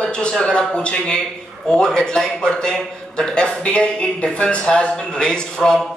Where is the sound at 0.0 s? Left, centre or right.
Centre.